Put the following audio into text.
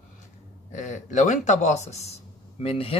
لو انت باصص من هنا.